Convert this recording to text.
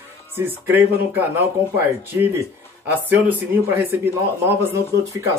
Se inscreva no canal, compartilhe, acione o sininho para receber novas notificações.